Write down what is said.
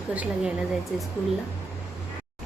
उत्कर्षला घ्यायला जायचं आहे स्कूलला.